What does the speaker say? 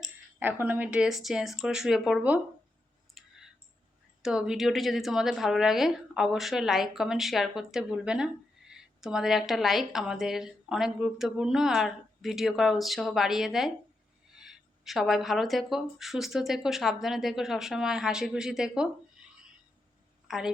এখন আমি dress change করে শুয়ে পড়ব। তো ভিডিওটি যদি তোমাদের ভালো লাগে অবশ্যই like, comment, share করতে ভুলবে না। তোমাদের একটা লাইক আমাদের অনেক গুরুত্বপূর্ণ আর ভিডিও করার উৎসাহ বাড়িয়ে দেয়। সবাই ভালো থেকো, সুস্থ থেকো, সাবধানে থেকো, সবসময় হাসি খুশি থেকো। আর এই